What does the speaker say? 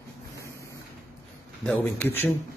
ده open kitchen.